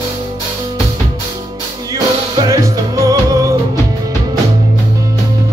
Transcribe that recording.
Iubește-mă.